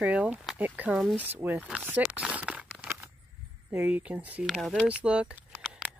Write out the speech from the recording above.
Trail, it comes with 6. There you can see how those look.